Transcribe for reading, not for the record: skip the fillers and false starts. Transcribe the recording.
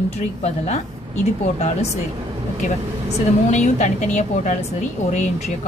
என்ட்ரிக்கு பதிலாக இது போட்டாலும் சரி, ஓகேவா? ஸோ இது மூணையும் தனித்தனியாக போட்டாலும் சரி, ஒரே என்ட்ரியை.